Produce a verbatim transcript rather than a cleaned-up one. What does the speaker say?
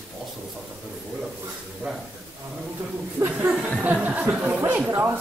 Posto, l'ho fatta per voi la collezione Branca. Ah, Poi è grosso.